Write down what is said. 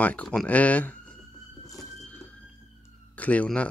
Mic on air. Clear on that.